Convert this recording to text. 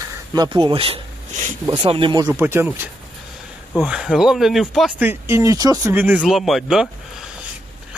На помощь. Бо сам не можу потягнути. О, головне не впасти і нічого собі не зламати, да?